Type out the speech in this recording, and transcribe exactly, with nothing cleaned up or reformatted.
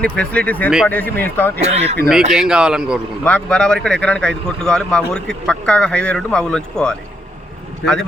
Facilities ఏర్పాటు చేసి మేము ఇస్తామని క్లియర్గా చెప్పింది. మీకేం కావాలని కోరుకుంటున్నారు? మాకు బరాబర్ ఇక్కడ ఎకరానికి ఐదు కోట్లు కావాలి. మా ఊరికి పక్కాగా హైవే రోడ్డు మా ఊర్లోంచి పోవాలి. అది.